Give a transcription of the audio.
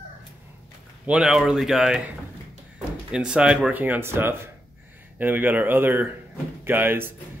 One hourly guy inside working on stuff, and then we've got our other guys.